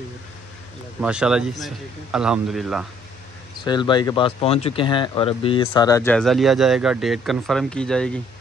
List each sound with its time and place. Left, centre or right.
1.0 s speech: centre
3.6 s speech: centre